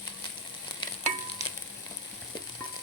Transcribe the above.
(no speech)